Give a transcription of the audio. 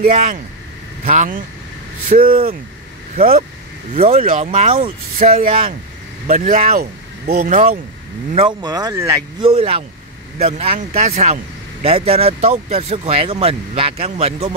Gan, thận, xương, khớp, rối loạn máu, xơ gan, bệnh lao, buồn nôn, nôn mửa là vui lòng đừng ăn cá sòng để cho nó tốt cho sức khỏe của mình và căn bệnh của mình.